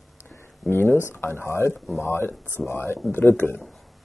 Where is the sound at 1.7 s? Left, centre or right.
Centre.